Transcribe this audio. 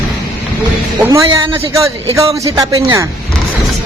Huwag mo hayaan na ikaw ang sitapin niya.